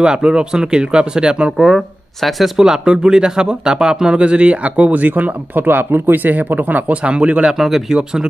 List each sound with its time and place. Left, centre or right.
0.0 s speech: centre
2.2 s speech: centre; by 7.0 s right
7.0 s speech: right
7.5 s speech: centre